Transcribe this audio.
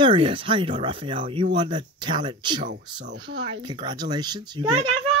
There he is. How you doing, Raphael? You won the talent show, so Hi. Congratulations. You get.